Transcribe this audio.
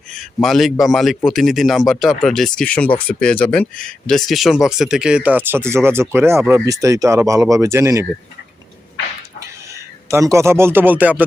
মালিক বা মালিক প্রতিনিধি নাম্বারটা আপনার ডেসক্রিপশন বক্সে পেয়ে যাবেন। ডেসক্রিপশন বক্সে থেকে তার সাথে যোগাযোগ করে আপনারা বিস্তারিত আরও ভালোভাবে জেনে নেবেন। তো আমি কথা বলতে বলতে আপনাদের।